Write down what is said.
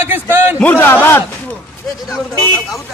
Pakistan মুর্দাবাদ।